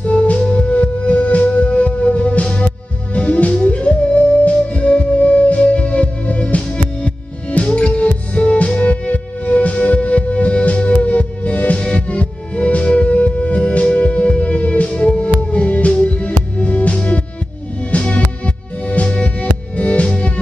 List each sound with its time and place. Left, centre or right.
0.0 s music: left